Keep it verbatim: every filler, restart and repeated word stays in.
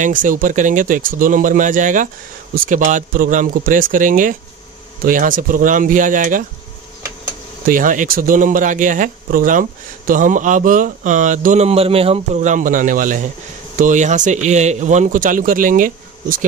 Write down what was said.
Blank से ऊपर करेंगे तो एक सौ दो नंबर में आ जाएगा। उसके बाद प्रोग्राम को प्रेस करेंगे तो यहाँ से प्रोग्राम भी आ जाएगा। तो यहाँ एक सौ दो नंबर आ गया है प्रोग्राम। तो हम अब दो नंबर में हम प्रोग्राम बनाने वाले हैं। तो यहाँ से ए वन को चालू कर लेंगे। उसके।